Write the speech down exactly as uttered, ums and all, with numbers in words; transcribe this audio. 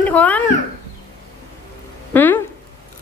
Con. Ừ?